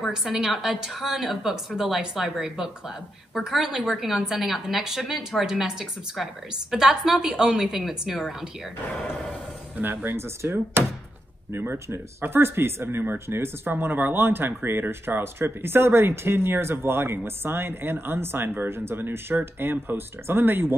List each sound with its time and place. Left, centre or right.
0.1 s a woman's voice: centre
9.8 s speech: right
10.1 s speech: right